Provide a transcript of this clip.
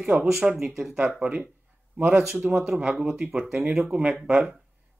অবসর নিতেন, তারপরে মহারাজ শুধুমাত্র ভাগবতী পড়তেন। এরকম একবার